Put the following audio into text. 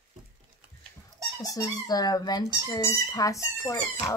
This is the Adventures Passport Palette.